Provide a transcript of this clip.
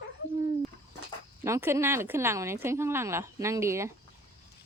น้องขึ้นหน้าหรือขึ้นหลังวันนี้ขึ้นข้างหลังเหรอ นั่งดีนะ